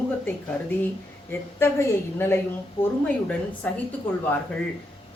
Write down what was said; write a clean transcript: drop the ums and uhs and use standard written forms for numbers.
சமூகத்தை கருதி எத்தகைய இன்னலையும் பொறுமையுடன் சகித்து கொள்வார்கள்.